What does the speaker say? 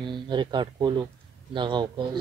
ریکارډ کولو دغه وکړ.